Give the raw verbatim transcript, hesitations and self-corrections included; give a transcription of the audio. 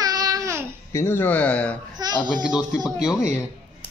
आया है। किनो जो आया है? आप इनकी दोस्ती पक्की हो गई है?